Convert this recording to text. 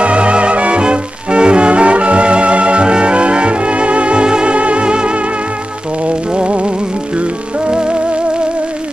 So won't you stay?